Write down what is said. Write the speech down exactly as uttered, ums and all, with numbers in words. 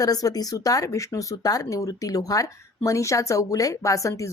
Saraswati Sutar, Vishnu Sutar, Nivrutti Lohar, Manisha Chougule, Vasanti.